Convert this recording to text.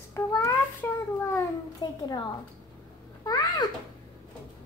Spatula and take it off. Ah!